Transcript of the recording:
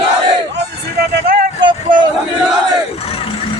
రాజు సీనన్న నాయకత్వం.